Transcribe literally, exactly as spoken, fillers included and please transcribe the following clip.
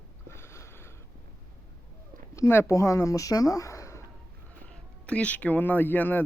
Непогана машина. Трішки вона є не.